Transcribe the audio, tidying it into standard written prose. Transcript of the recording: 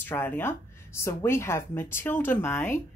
Australia. So we have Matilda May.